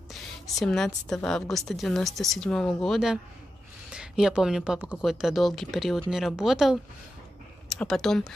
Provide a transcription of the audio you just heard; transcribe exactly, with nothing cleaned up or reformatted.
семнадцатого августа девяносто седьмого года. Я помню, папа какой-то долгий период не работал, а потом.